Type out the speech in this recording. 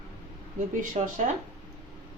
দু পিস শসা।